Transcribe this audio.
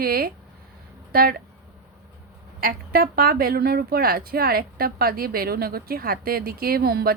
তার একটা পা বেলুনের উপর আছে আর একটা পা দিয়ে বেলুন এগোচ্ছে, হাতে এদিকে মোমবাতি।